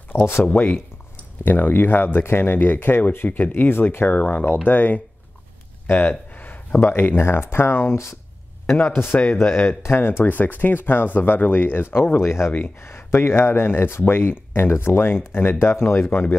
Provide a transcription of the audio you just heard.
Also weight, you know, you have the K98K, which you could easily carry around all day at about 8.5 pounds. And not to say that at 10 3/16 pounds, the Vetterli is overly heavy, but you add in its weight and its length, and it definitely is going to be